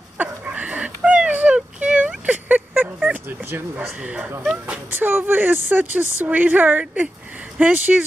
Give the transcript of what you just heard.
They're so cute. Tova's the gentlest little dog. Tova is such a sweetheart, and she's